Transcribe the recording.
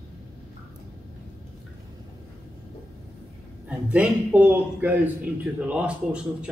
And then Paul goes into the last portion of